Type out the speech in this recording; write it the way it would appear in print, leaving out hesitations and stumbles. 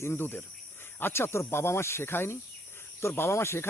হিন্দুদের। আচ্ছা, তোর বাবা মা শেখায়নি? তোর বাবা মা শেখায়?